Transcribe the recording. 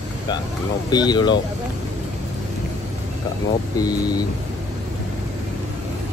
Kak ngopi dulu. Kak ngopi.